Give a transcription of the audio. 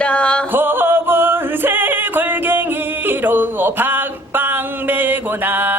고분새 골갱이로 박박 매고나.